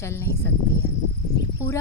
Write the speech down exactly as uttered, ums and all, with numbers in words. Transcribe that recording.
चल नहीं सकती है। पूरा।